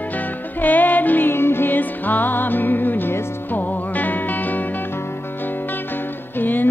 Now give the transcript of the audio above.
peddling his communist corn. In